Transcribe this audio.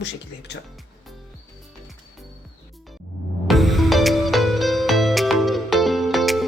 Bu şekilde yapacağım.